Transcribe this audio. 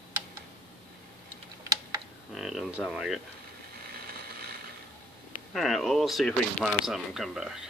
It doesn't sound like it. Alright, well, we'll see if we can find something and come back.